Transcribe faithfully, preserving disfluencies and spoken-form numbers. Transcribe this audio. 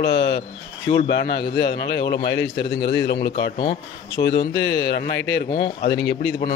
Fuel pan ஆகுது, அதனால் எவ்வளோ மைலேஜ் தருதுங்கிறது இதில் உங்களுக்கு காட்டும். ஸோ இது வந்து ரன் ஆகிட்டே இருக்கும். அதை நீங்கள் எப்படி இது பண்ணணும்.